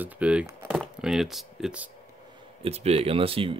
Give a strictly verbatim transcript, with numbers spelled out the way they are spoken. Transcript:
It's big. I mean, it's, it's, it's big. Unless you